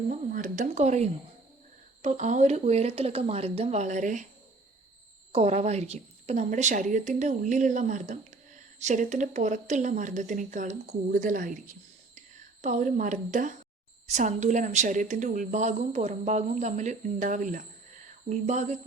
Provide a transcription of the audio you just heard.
മർദ്ദം കുറയുന്നു. അപ്പോൾ ആ ഒരു ഉയരത്തിലൊക്കെ മർദ്ദം വളരെ കുറവായിരിക്കും. അപ്പോൾ നമ്മുടെ ശരീരത്തിൻ്റെ ഉള്ളിലുള്ള മർദ്ദം ശരീരത്തിൻ്റെ പുറത്തുള്ള മർദ്ദത്തിനേക്കാളും കൂടുതലായിരിക്കും. അപ്പോൾ ആ ഒരു മർദ്ദ സന്തുലനം ശരീരത്തിൻ്റെ ഉൾഭാഗവും പുറം ഭാഗവും തമ്മിൽ ഉണ്ടാവില്ല. ഉൾഭാഗത്ത്.